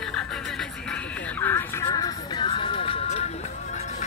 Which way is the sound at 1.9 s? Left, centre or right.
Centre.